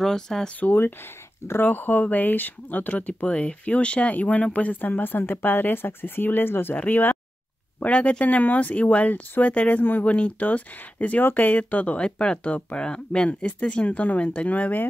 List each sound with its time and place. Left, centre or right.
0.0 s speech: centre
0.6 s speech: left